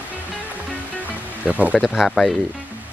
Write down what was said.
เดี๋ยวผมก็จะพาไป